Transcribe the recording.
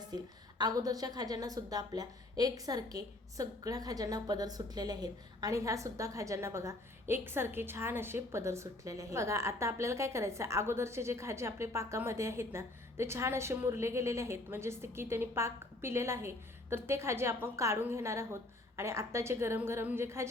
असतील. अगोदरच्या खाज्यांना सुद्धा आपल्या एकसारखे सगळ्या खाज्यांना पदर सुटलेले आहेत आणि ह्या सुद्धा खाज्यांना बघा एकसारखे छान असे पदर सुटलेले आहेत. बघा आता आपल्याला काय करायचं, अगोदरचे जे खाजे आपले पाकामध्ये आहेत ना ते छान असे मुरले गेलेले आहेत, म्हणजेच ते की त्यांनी पाक पिलेला आहे, तर ते खाजे आपण काढून घेणार आहोत. आणि आत्ताचे गरम गरम जे खाजे